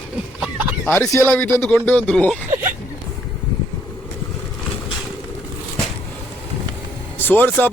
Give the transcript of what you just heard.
அரிசியெல்லாம் வீட்டுல இருந்து கொண்டு வந்துருவோம். சோறு.